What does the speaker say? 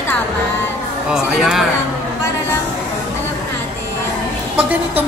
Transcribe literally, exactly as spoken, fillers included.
Dapat. Oh, ayan. Sila lang, para lang alam natin. Pag ganito.